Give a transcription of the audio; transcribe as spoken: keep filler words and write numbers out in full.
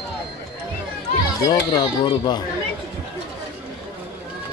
Dobra borba.